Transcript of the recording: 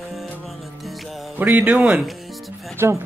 What are you doing? Jump.